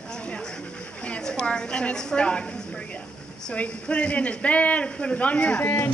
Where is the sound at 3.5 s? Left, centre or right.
Left.